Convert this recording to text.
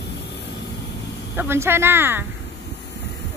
Koj puas ntshaw na?